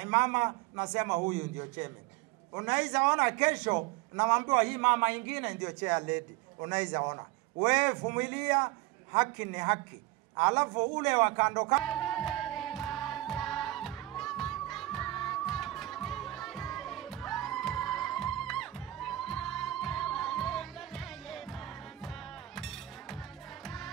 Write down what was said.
Mama nasema huyu ndio chairman. Unaweza ona kesho namwambiwa hii mama ingine ndio chair lady. Unaweza ona. We vumilia, haki ni haki. Alafu ule wa kando.